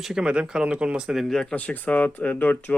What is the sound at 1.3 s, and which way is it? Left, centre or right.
Speech, centre.